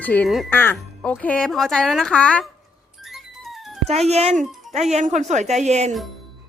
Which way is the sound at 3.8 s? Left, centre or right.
Right.